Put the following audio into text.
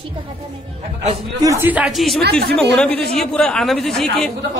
कहा था मैंने। तिरछी चाची, इसमें तिरछी में होना भी तो चाहिए, पूरा आना भी तो चाहिए कि।